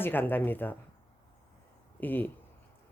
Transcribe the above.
간답니다. 이.